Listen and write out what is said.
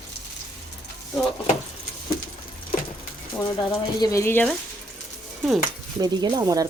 তো তোমার দাদাভাই যে বেরিয়ে যাবে, বেরিয়ে গেলে আমার আর।